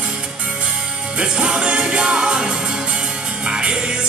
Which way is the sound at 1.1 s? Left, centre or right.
Right.